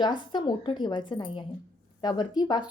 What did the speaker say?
जास्त मोठं ठेवायचं नाही आहे. त्यावरती.